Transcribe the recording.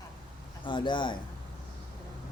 ได้